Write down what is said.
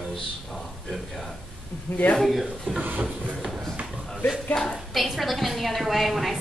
Bibcat. Yep. Bibcat. Thanks for looking in the other way when I